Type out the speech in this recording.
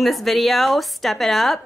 This video, step it up.